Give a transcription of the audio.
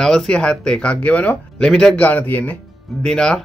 971ක් ගෙවනවා. ලිමිටඩ් ගාන තියෙන්නේ දිනාර්.